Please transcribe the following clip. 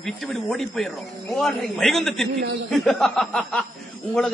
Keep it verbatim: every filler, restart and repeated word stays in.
விட்டு விடு, ஓடி போயிடுறோம் வைகுந்தத்திற்கு. உங்களுக்கு.